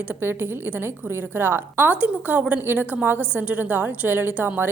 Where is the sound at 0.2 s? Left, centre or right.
Right.